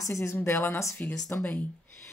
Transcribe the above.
Narcisismo dela nas filhas também.